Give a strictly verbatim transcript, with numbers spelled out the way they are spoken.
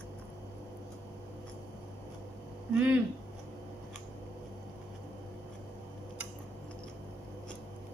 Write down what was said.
Hmm.